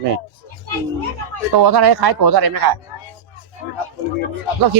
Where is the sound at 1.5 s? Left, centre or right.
Right.